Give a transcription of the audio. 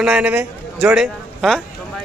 ఆయనవే జోడి?